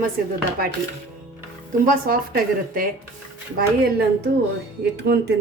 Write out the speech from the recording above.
ಇದು ದಪಾಟಿ ತುಂಬ ಸಾಫ್ಟಾಗಿರುತ್ತೆ, ಬಾಯಿಯಲ್ಲಂತೂ ಇಟ್ಕೊಂಡು.